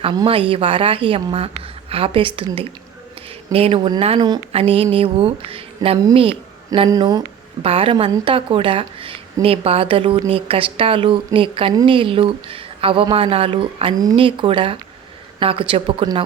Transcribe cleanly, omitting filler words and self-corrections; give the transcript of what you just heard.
అమ్మ, ఈ వారాహి అమ్మ ఆపేస్తుంది. నేను ఉన్నాను అని నీవు నమ్మి నన్ను భారమంతా కూడా, నీ బాధలు, నీ కష్టాలు, నీ కన్నీళ్ళు, అవమానాలు అన్నీ కూడా నాకు చెప్పుకున్నావు.